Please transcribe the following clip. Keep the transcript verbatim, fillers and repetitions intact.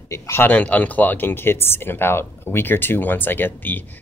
hot end unclogging kits in about a week or two once I get the